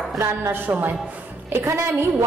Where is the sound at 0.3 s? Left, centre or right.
Right.